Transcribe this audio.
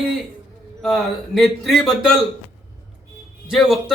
नेत्रीबद्दल जे वक्तव्य.